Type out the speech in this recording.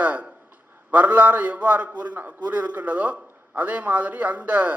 வரலாறு எவ்வாறு கூறியிருக்கின்றதோ அதே மாதிரி அந்த